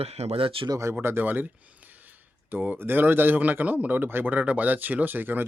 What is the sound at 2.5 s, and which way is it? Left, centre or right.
A man's voice, right.